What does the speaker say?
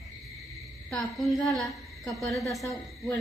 टाकून झाला का परत असा वर.